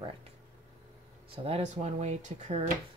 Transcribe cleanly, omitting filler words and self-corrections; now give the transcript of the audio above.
So that is one way to curve.